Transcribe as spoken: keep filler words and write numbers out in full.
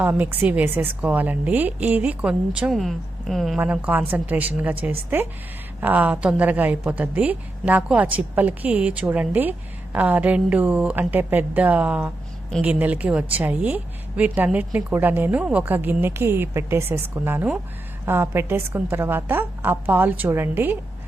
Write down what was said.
Mixie వేసేసుకోవాలండి. ఇది కొంచెం మనం కాన్సన్ట్రేషన్గా చేస్తే తొందరగా అయిపోతుంది. నాకు ఆ చిప్పలకి చూడండి, రెండు అంటే పెద్ద గిన్నెలకి వచ్చాయి. వీటినన్నిటిని కూడా నేను ఒక గిన్నెకి పెట్టేసేసుకున్నాను. పెట్టేసుకున్న తర్వాత ఆ పాలు చూడండి.